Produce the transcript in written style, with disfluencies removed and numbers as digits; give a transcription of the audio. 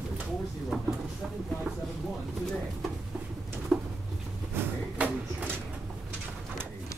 409-7571 today.